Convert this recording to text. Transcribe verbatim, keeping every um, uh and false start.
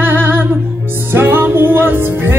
Some was